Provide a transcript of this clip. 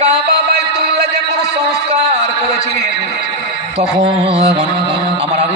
কাবা বাইতুল্লাহ যখন সংস্কার করেছিলেন, তখন আমার।